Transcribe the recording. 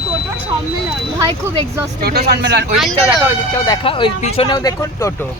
ভাই খুব এক্সস্টেড। টোটো সম্মেলন, ওই দিকটাও দেখা, ওই দিকটাও দেখা, ওই পিছনেও দেখুন টোটো।